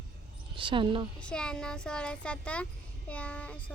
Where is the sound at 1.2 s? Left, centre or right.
Centre.